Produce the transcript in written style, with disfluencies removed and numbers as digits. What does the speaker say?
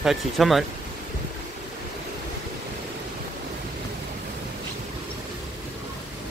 开启车门。